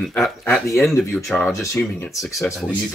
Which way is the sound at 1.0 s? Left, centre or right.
Left.